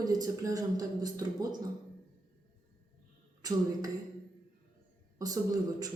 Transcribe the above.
Ходяться пляжем так безтурботно. Чоловіки, особливо.